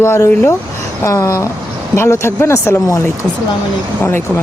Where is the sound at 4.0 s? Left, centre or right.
Left.